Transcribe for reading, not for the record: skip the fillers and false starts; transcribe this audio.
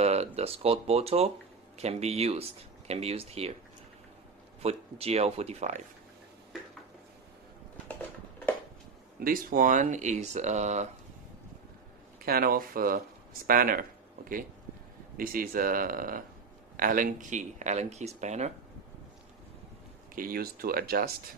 The Scott bottle can be used here for GL45. This one is a kind of a spanner. Okay, this is a Allen key spanner. Okay, used to adjust.